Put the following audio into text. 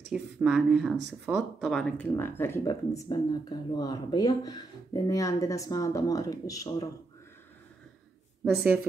Adjectif معناها صفات. طبعا الكلمة غريبة بالنسبة لنا كلغة عربية، لأن هي عندنا اسمها ضمائر الإشارة، بس هي في.